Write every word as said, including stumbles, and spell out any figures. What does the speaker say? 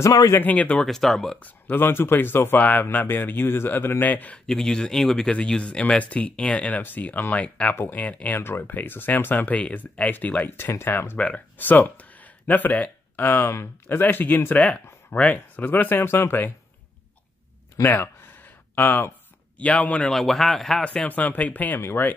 For some reason, I can't get to work at Starbucks. Those are only two places so far I have not been able to use this. Other than that, you can use it anyway because it uses M S T and N F C, unlike Apple and Android Pay. So Samsung Pay is actually like ten times better. So enough of that. Um, let's actually get into the app, right? So let's go to Samsung Pay. Now, uh, y'all wondering like, well, how, how is Samsung Pay paying me, right?